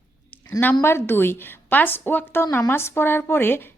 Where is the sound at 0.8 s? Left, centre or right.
Left.